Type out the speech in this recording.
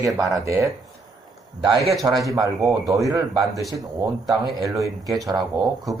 말하되 나에게 절하지 말고 너희를 만드신 온 땅의 엘로힘께 절하고.